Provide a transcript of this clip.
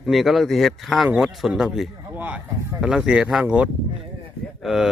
นี่กำลังสิเฮ็ดทางหดส่วนทางพี่ กำลังสิเฮ็ดทางหด